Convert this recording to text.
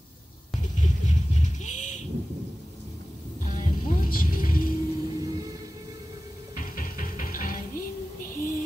I'm watching you. I'm in here.